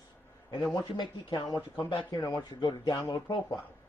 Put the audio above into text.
And then once you make the account, I want you to come back here and I want you to go to download profile.